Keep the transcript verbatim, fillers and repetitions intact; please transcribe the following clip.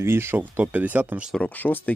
Війшов в топ п'ятдесят, там сорок шостий.